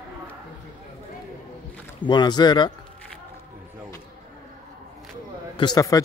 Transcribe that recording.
Buonasera. Chi sta facennu?